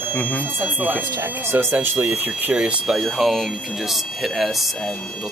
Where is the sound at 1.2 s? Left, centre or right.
Right; by 3.0 s centre.